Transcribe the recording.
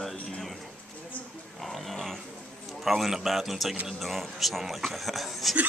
You, I don't know. Probably in the bathroom taking a dump or something like that.